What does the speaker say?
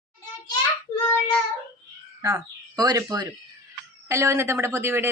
ആ പോരും പോരും. ഹലോ, ഇന്നത്തെ നമ്മുടെ പുതിയ വീഡിയോ.